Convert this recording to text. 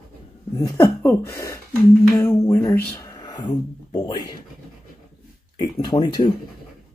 No, no winners. Oh boy. 8 and 22.